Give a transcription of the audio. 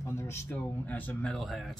under a stone as a metalhead.